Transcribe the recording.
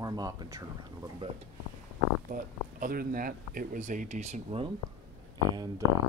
Warm up and turn around a little bit. But other than that, it was a decent room, and